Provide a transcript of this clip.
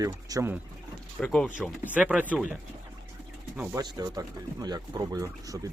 Чому? Прикол в чому? Все працює. Ну, бачите, отак, ну як пробую, щоб.